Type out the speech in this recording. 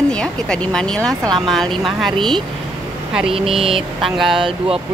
Ya, kita di Manila selama 5 hari. Hari ini tanggal 20.